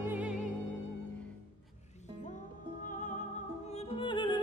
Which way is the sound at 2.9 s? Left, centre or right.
Left.